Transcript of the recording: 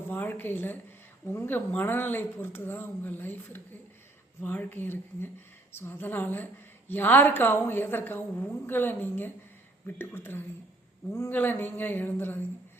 வாழ்க்கையில் உங்கள் மனநிலை பொறுத்து தான் உங்கள் லைஃப் இருக்குது, வாழ்க்கையும் இருக்குங்க. ஸோ அதனால் யாருக்காகவும் எதற்காகவும் உங்களை நீங்கள் விட்டு கொடுத்துறாதீங்க, உங்களை நீங்கள் இழந்துடாதீங்க.